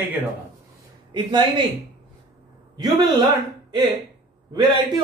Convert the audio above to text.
के दौरान। इतना ही नहीं, you will learn a variety।